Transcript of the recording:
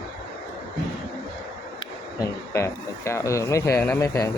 1819 เออ ไม่แพงนะ ไม่แพง